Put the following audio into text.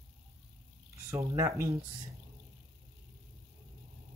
So that means.